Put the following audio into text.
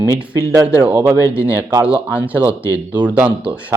মিডফিল্ডারদের অভাবের দিনে Carlo Ancelotti দুর্দান্ত।